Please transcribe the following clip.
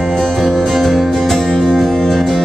(no speech)